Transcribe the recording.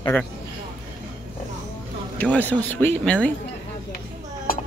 Okay. You are so sweet, Millie.